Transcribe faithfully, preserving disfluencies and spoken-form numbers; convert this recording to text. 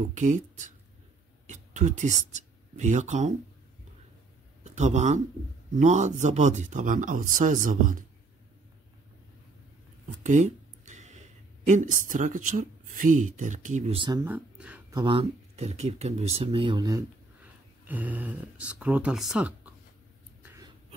Locate ال two testes بيقعوا طبعا not the body، طبعا outside the body. Okay، in structure في تركيب يسمى، طبعا التركيب كان بيسمى يا ولاد آه scrotal sac.